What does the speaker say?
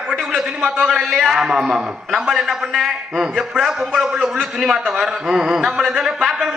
போட்டு உள்ள துணி மாத்தவங்கள இல்லையா? ஆமா ஆமா ஆமா. நம்மள என்ன பண்ண, எப்படியா பொம்பளை புள்ள உள்ள துணி மாத்த வரணும், நம்மள இந்த பார்க்கணும்.